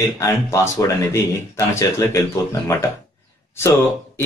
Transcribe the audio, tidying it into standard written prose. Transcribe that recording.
And password అనేది తన చేతిలోకి వెళ్ళిపోతుంది అనమాట. సో.